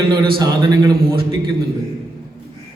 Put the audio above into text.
ഓരോ സാധനങ്ങൾ മോഷ്ടിക്കുന്നുണ്ട്.